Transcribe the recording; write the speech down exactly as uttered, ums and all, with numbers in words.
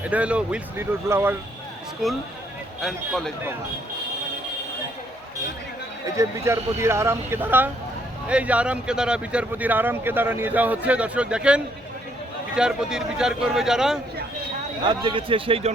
এটা হলো Wills Little Flower School and College ভবন। এই যে বিচারপতির আরাম কেদারা, এই যে আরাম কেদারা, বিচারপতির আরাম কেদারা নিয়ে যাওয়া হচ্ছে। দর্শক দেখেন, বিচারপতির বিচার করবে যারা, আজ জেগেছে সেই জন।